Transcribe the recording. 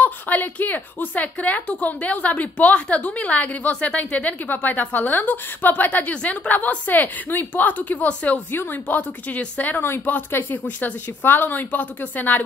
Olha aqui, o secreto com Deus abre porta do milagre. Você tá entendendo o que papai tá falando? Papai tá dizendo pra você, não importa o que você ouviu, não importa o que te disseram, não importa o que as circunstâncias te falam, não importa o que o cenário